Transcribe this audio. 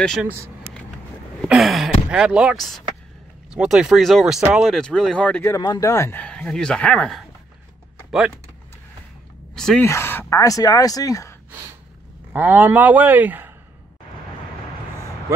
Conditions and padlocks. So once they freeze over solid, it's really hard to get them undone. You gotta use a hammer. But see, icy, icy, on my way.